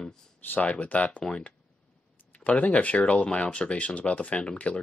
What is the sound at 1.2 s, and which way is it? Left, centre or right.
Speech, centre.